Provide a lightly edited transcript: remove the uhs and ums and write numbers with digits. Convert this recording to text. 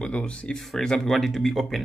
those. If, for example, you want it to be open.